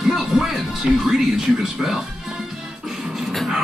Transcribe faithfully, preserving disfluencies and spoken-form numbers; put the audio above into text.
Milk wins. Ingredients you can spell.